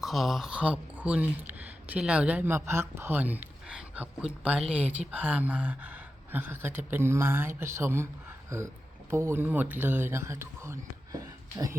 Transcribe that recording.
ขอขอบคุณที่เราได้มาพักผ่อน ขอบคุณป้าเลที่พามานะคะ ก็จะเป็นไม้ผสม ปูนหมดเลยนะคะทุกคน